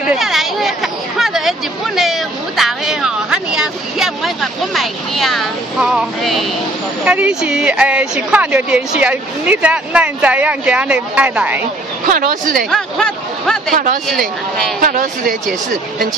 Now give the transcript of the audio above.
来，因为看到日本的福岛彼吼，遐尔啊危险，我嘛会惊。哦。啊，你是看著电视啊？你知哪会知影今日爱来？看罗斯的，看罗斯的，看罗斯的解释很。